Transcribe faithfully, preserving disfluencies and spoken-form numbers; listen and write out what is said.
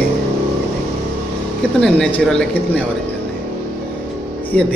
कितने नेचुरल है, कितने ओरिजिनल है ये।